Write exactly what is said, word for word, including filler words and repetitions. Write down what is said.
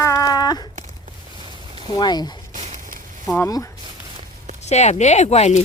ห่วย หอม แซ่บเด้กล้วยนี่